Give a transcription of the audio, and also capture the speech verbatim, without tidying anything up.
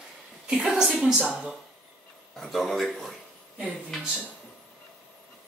Che carta stai pensando? La donna dei cuori. E vince.